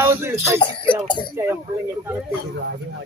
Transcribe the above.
பசிக்கிற குடிச்சா என் பிள்ளைங்க தலை.